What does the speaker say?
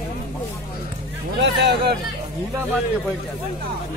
थोड़ा सा अगर ढीला मार के बैठ जाता।